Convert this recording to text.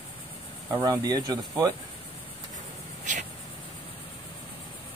Around the edge of the foot.